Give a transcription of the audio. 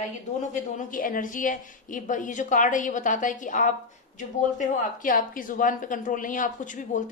ये दोनों के दोनों की एनर्जी है। ये जो कार्ड है ये बताता है कि आप जो बोलते हो आपकी जुबान पे कंट्रोल नहीं है, आप कुछ भी बोलते।